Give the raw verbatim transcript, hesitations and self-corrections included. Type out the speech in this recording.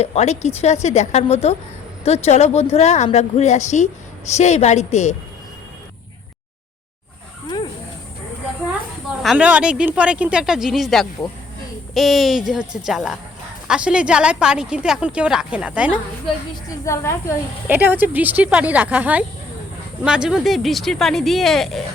অনেক কিছু আছে দেখার মতো। তো চলো বন্ধুরা, আমরা ঘুরে আসি সেই বাড়িতে। আমরা অনেক দিন পরে কিন্তু একটা জিনিস দেখবো। এই যে হচ্ছে জ্বালা। আসলে জ্বালায় পানি কিন্তু এখন কেউ রাখে না, তাই না? এটা হচ্ছে বৃষ্টির পানি রাখা হয় মাঝে মধ্যে, বৃষ্টির পানি দিয়ে।